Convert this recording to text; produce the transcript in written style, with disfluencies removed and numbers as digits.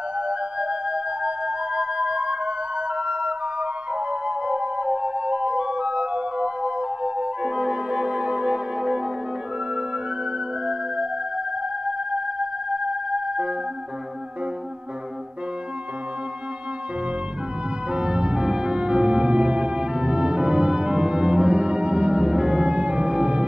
(no speech)